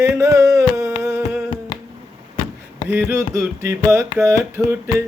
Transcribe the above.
না, ভীরু দুটি বাঁকা ঠোঁটে।